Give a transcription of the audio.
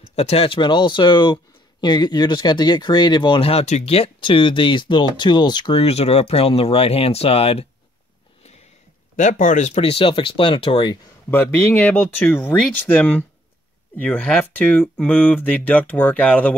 attachment also. You're just going to have to get creative on how to get to these two little screws that are up here on the right-hand side. That part is pretty self-explanatory, but being able to reach them, you have to move the ductwork out of the